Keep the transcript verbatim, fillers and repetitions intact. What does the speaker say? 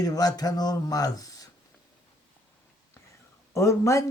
Vatan olmaz. Orman.